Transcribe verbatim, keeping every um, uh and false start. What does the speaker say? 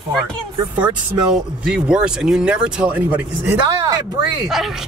Fart. Your farts smell the worst, and you never tell anybody. Hidayah, I can't breathe.